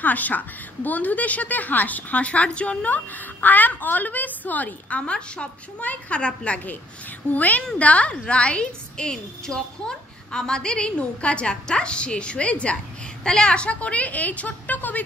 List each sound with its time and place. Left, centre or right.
0.0 s a woman's voice: left